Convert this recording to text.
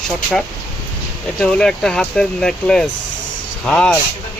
Shortcut. এটা হলো একটা হাতের নেকলেস, হার।